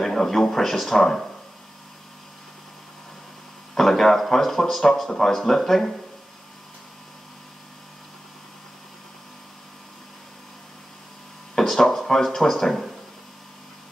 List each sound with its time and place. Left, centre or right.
0.0 s speech: centre
3.7 s speech: centre
11.5 s a sound: centre